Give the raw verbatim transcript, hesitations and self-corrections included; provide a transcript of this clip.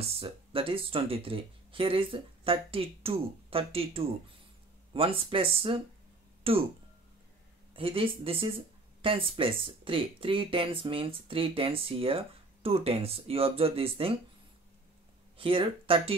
That is twenty-three. Here is thirty-two, thirty-two. Ones plus two. This, this is tens place three. three tens means three tens here, two tens. You observe this thing. Here thirty.